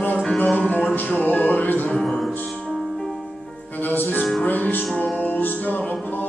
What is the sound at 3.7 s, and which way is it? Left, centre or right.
Music, left.